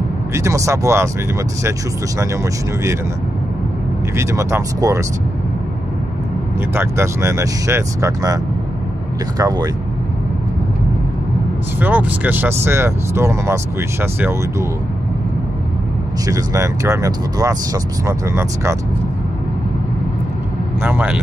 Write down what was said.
Видимо, соблазн, видимо, ты себя чувствуешь на нем очень уверенно. И, видимо, там скорость не так даже, наверное, ощущается, как на легковой. Симферопольское шоссе в сторону Москвы. Сейчас я уйду через, наверное, километров 20. Сейчас посмотрю на ЦКАД. Нормально.